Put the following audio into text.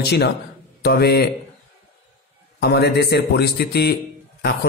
বলছি না, তবে আমাদের দেশের পরিস্থিতি এখন।